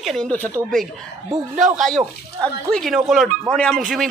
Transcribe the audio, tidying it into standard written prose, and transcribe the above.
Kanindot sa tubig. Bugnaw kayo. Agkuy Ginoo ko Lord. Mao ni among swimming.